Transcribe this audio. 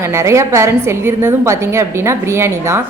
நிறைய பேரண்ட்ஸ் எழுதியிருந்ததும் பார்த்தீங்க அப்படின்னா பிரியாணி தான்.